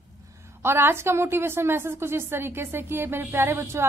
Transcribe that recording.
और आज का मोटिवेशन मैसेज कुछ इस तरीके से कि मेरे प्यारे बच्चों,